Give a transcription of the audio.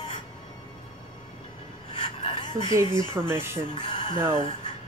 Who gave you permission? No.